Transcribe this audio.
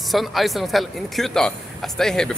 Sun Iceland Hotel in Kuta. I stay here before.